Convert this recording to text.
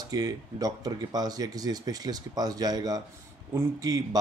के डॉक्टर के पास या किसी स्पेशलिस्ट के पास जाएगा, उनकी।